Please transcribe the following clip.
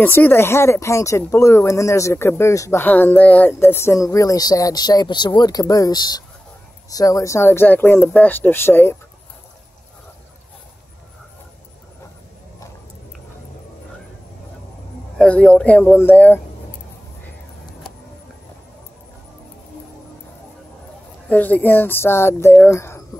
You can see they had it painted blue, and then there's a caboose behind that that's in really sad shape. It's a wood caboose, so it's not exactly in the best of shape. There's the old emblem there. There's the inside there.